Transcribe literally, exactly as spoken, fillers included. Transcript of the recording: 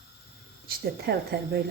İşte tel tel böyle.